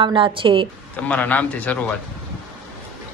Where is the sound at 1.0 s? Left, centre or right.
Centre.